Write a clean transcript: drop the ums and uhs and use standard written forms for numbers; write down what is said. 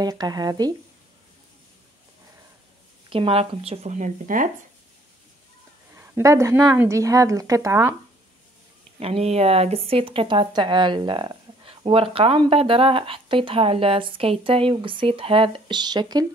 الطريقة هذه كما راكم تشوفوا هنا البنات. من بعد هنا عندي هذه القطعة، يعني قصيت قطعه تاع الورقة، من بعد راه حطيتها على السكاي تاعي وقصيت هذا الشكل.